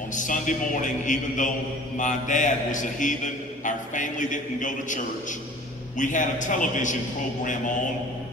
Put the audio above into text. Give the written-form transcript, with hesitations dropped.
On Sunday morning, even though my dad was a heathen, our family didn't go to church. We had a television program on.